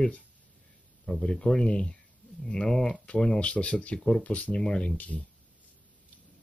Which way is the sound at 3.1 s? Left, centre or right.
Left.